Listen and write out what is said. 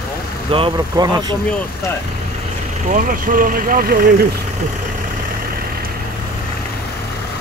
Dobro, konačno. Kako mi ovo staje? Konačno da me gađa, vidiš.